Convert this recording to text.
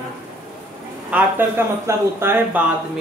After का मतलब होता है बाद में।